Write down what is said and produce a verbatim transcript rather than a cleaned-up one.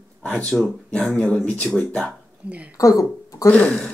아주 영향력을 미치고 있다. 네. 그, 그, 그들은.